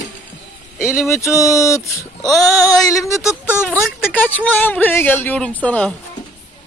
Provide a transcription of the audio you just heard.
Elimi tut. Aa, elimde tuttu. Bıraktı, kaçma. Buraya gel diyorum sana.